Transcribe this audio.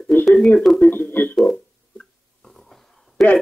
Еще нету 5 часов. 5.